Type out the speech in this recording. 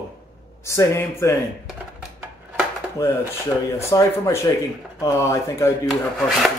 Same thing. Let's show you. Sorry for my shaking. I think I do have Parkinson's.